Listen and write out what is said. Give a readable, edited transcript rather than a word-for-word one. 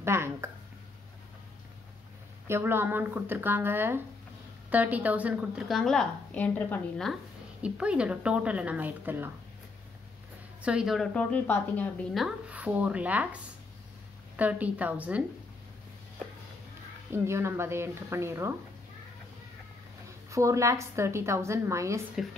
Bank எவ்வளோ amount கொடுத்துருக்காங்க? 30,000 கொடுத்துருக்காங்களா? என்ட்ரு பண்ணிடலாம். இப்போ இதோட டோட்டலை நம்ம எடுத்துடலாம். ஸோ இதோட டோட்டல் பார்த்தீங்க அப்படின்னா 4,30,000. இங்கேயும் நம்ம அதை என்ட்ரு பண்ணிடுறோம். 4,30,000 minus 50.